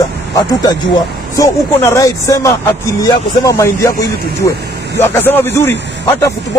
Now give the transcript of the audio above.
Hatutajua. So uko na right, sema akili yako, sema mind yako ili tujue. Akasema vizuri, hata football.